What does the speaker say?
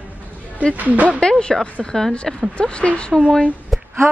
Dit beige-achtige. Dit is echt fantastisch. Hoe mooi.